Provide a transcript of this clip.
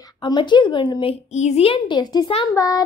Ammachi is going to make easy and tasty sambar.